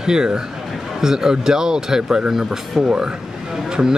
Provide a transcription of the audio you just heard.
Here is an Odell typewriter number 4 from